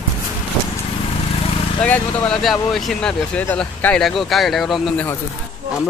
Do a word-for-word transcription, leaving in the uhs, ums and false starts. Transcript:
ल गाइज, म तपाईँलाई चाहिँ अब एकछिनमा भेट्छु है त। ल, कहाँ हिँडेको कहाँ हिँडेको रमदम देखाउँछु। हाम्रो।